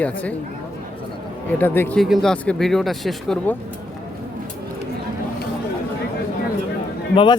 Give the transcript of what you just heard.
আছে, এটা দেখিয়ে কিন্তু আজকে ভিডিওটা শেষ করব। বাবা।